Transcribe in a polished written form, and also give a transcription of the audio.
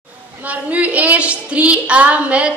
Maar nu eerst 3A met.